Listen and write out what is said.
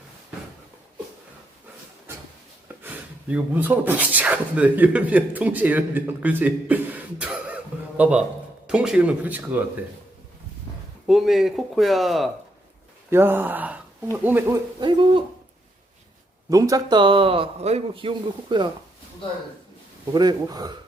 이거 문 서로 부딪힐 것 같은데 열면 동시에 열면 그지? 봐봐, 동시에 열면 부딪힐 것 같아. 오메 코코야. 야, 오메 오메 오메, 아이고 너무 작다. 아이고 귀여운 거 코코야. 어, 그래.